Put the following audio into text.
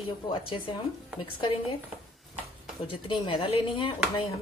को अच्छे से हम मिक्स करेंगे। तो जितनी मैदा लेनी है उतना ही हम।